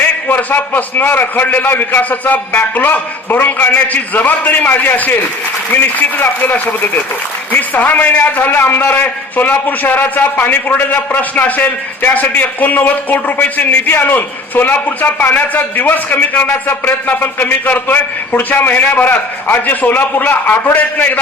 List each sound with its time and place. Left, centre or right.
0.3 s a man's voice: left